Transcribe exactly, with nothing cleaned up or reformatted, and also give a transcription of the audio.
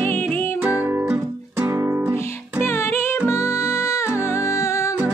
मेरी माँ, प्यारी माँ।